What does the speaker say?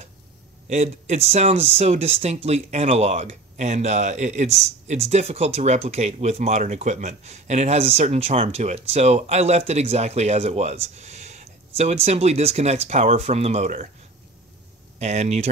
It sounds so distinctly analog, and it's difficult to replicate with modern equipment, and it has a certain charm to it, so I left it exactly as it was. So it simply disconnects power from the motor, and you turn